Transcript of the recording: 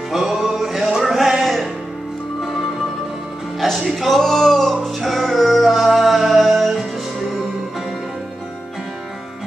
Held her hand as she closed her eyes to sleep.